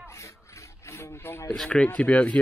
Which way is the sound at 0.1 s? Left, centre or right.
Left.